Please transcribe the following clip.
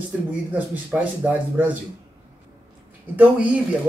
Distribuído nas principais cidades do Brasil. Então o IRB